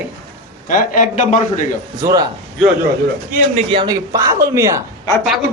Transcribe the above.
হ্যাঁ, একদম 1200 টাকা। জোড়া? জোড়া জোড়া জোড়া। কি এমনি কি আপনি কি পাগল মিয়া? আর পাগল।